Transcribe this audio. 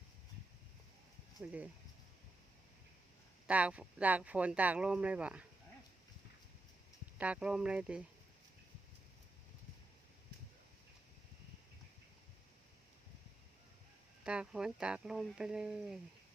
ดูดิ ตากฝนตากลมเลยบ่ ตากลมเลยดิ ตากฝนตากลมไปเลย